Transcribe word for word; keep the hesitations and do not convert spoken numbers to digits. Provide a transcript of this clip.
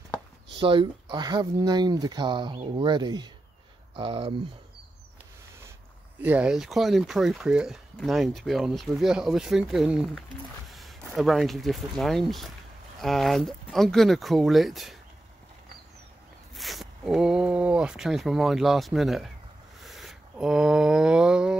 So I have named the car already. Um, yeah, it's quite an appropriate name, to be honest with you. I was thinking a range of different names, and I'm gonna call it, oh, I've changed my mind last minute. Oh,